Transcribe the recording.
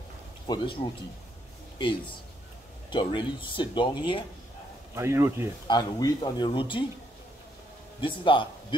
For this roti is to really sit down here And eat roti. And wait on your roti. This is a